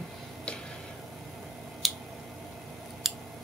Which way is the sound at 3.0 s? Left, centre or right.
Centre.